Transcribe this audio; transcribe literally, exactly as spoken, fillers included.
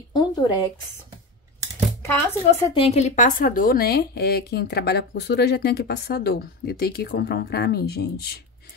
Um durex. Caso você tenha aquele passador, né? É, quem trabalha com costura já tem aquele passador. Eu tenho que comprar um pra mim, gente.